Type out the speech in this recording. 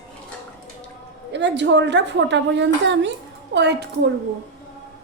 এবার ঝোলটা ফোটা পর্যন্ত আমি ওয়েট করব।